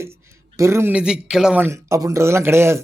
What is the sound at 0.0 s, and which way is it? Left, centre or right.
A man's voice, centre.